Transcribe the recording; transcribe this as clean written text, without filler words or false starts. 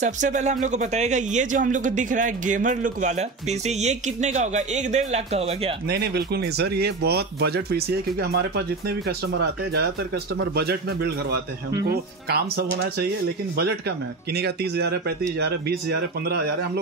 सबसे पहले हम लोग को बताइएगा, ये जो हम लोग को दिख रहा है गेमर लुक वाला पीसी, ये कितने का होगा? 1-1.5 लाख का होगा क्या? नहीं नहीं, बिल्कुल नहीं सर, ये बहुत बजट पीसी है, क्योंकि हमारे पास जितने भी कस्टमर आते हैं ज्यादातर कस्टमर बजट में बिल्ड करवाते हैं। उनको काम सब होना चाहिए लेकिन बजट कम है। किन्हीं का 30,000 है, 35,000 है, 20,000 है, 15,000 है। हम लोग।